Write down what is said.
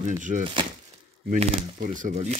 Że my nie porysowaliśmy.